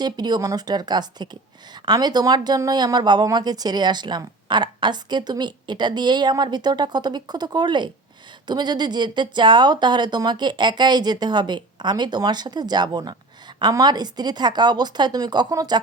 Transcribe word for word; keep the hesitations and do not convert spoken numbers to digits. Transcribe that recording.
প্রিয় মানুষটার কাছ থেকে। আমি তোমার জন্যই আমার বাবা মাকে ছেড়ে আসলাম, আর আজকে তুমি এটা দিয়েই আমার ভিতরটা ক্ষতবিক্ষত করলে। তুমি যদি যেতে চাও তাহলে তোমাকে একাই যেতে হবে, আমি তোমার সাথে যাব না। আমার স্ত্রী থাকা অবস্থায় তুমি কখনো।